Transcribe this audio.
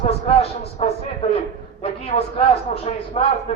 Воскресшим Спасителем, який, воскреснувши із мертвих,